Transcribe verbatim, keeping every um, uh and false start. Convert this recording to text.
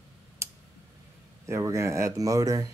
Yeah, we're gonna add the motor.